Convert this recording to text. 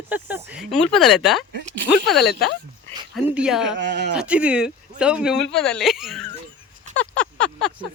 ಮುಲ್ಪದಲ್ಲ ಆಯ್ತಾ? ಮುಲ್ಪದಲ್ಲ ಆಯ್ತಾ? ಅಂದಿಯಾ ಸಚಿನ್ ಸೌಮ್ಯ ಮುಲ್ಪದಲ್ಲಿ.